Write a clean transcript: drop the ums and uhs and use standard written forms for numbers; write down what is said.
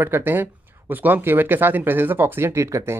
करते हैं, उसको हम KOH के साथ in presence of oxygen treat करते हैं।